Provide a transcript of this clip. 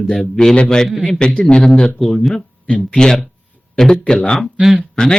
இந்த வேலை வாய்ப்பினையும் பெற்று நிரந்தர குடியுரிமை PR எடுக்கலாம். ஆனா